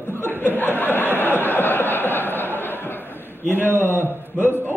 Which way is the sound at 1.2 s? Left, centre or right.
Left.